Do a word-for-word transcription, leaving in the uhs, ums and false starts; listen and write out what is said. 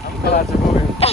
I'm glad to go.